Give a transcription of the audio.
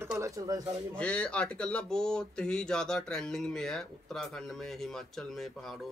चल रहा है सारा ये आर्टिकल ना बहुत ही ज्यादा ट्रेंडिंग में है, उत्तराखंड में, हिमाचल में, पहाड़ों।